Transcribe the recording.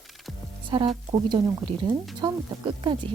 사락 고기 전용 그릴은 처음부터 끝까지.